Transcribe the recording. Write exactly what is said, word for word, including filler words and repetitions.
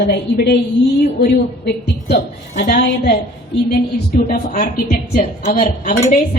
ഇവിടെ ഈ ഒരു വ്യക്തിത്വം, അതായത് Indian institute of architecture, അവർ അവരുടെ.